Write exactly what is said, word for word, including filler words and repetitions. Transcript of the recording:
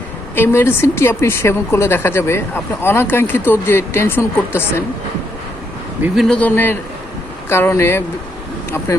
এই মেডিসিনটি আপনি সেবন করলে দেখা যাবে আপনি অনাকাঙ্ক্ষিত যে টেনশন করতেছেন বিভিন্ন ধরনের কারণে আপনার।